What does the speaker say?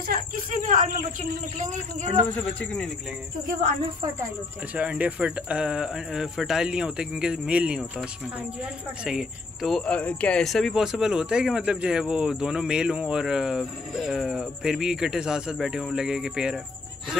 किसी भी हाल में बच्चे नहीं निकलेंगे क्योंकि अंडों में से बच्चे क्यों नहीं निकलेंगे? क्योंकि वो अनफर्टाइल होते हैं। अच्छा, अंडे फर्टाइल नहीं होते क्योंकि मेल नहीं होता उसमें। हाँ जी, सही है। तो क्या ऐसा भी पॉसिबल होता है कि मतलब जो है वो दोनों मेल हों और फिर भी इकट्ठे साथ साथ बैठे हों, लगे कि पेयर है? ऐसा?